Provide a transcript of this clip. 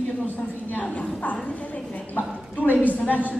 Nostra figlia. Ma tu l'hai vista nascere?